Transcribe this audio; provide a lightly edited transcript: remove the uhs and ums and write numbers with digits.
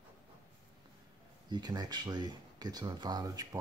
You can actually get some advantage by